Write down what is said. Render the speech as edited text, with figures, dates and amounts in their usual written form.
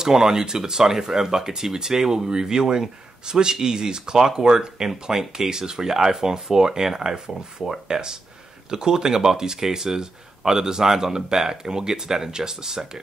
What's going on YouTube? It's Sonny here for mBucket TV. Today we'll be reviewing SwitchEasy's Clockwork and Plank cases for your iPhone 4 and iPhone 4S. The cool thing about these cases are the designs on the back, and we'll get to that in just a second.